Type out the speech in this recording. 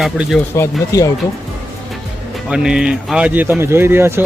આપણે જેવો સ્વાદ નથી આવતો. અને આ જે તમે જોઈ રહ્યા છો.